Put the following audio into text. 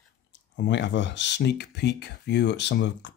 I might have a sneak peek view at some of